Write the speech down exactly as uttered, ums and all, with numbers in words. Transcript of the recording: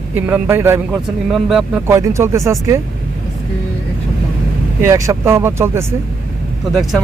ইমরান ভাই ড্রাইভিং করছেন। ইমরান ভাই, আপনার কয়দিন চলতেছে আজকে? আজকে এক সপ্তাহ। এই এক সপ্তাহ আবার চলতেছে। তো দেখছেন।